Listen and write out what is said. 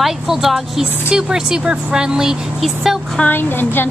Delightful dog. He's super, super friendly. He's so kind and gentle.